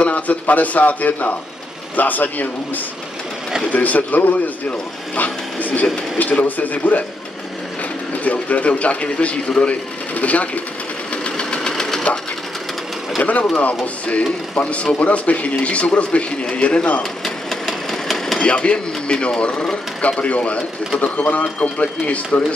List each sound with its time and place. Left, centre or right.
0.0 s speech: left
8.2 s speech: left
11.2 s sewing machine: left
13.2 s speech: left
17.2 s engine: centre
18.4 s speech: left